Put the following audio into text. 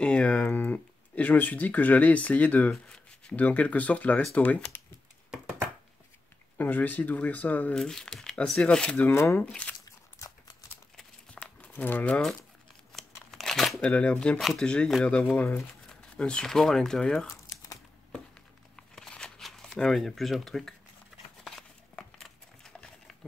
Et je me suis dit que j'allais essayer de en quelque sorte la restaurer. Donc, je vais essayer d'ouvrir ça assez rapidement. Voilà. Elle a l'air bien protégée, il y a l'air d'avoir un support à l'intérieur. Ah oui, il y a plusieurs trucs.